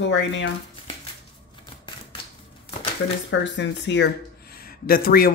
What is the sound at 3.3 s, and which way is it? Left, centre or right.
Speech, left.